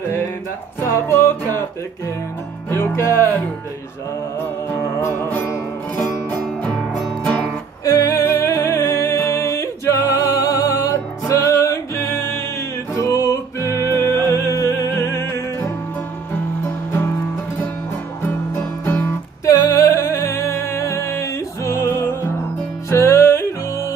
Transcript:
Essa boca pequena eu quero beijar. Índia, sangue tupi, tens um cheiro.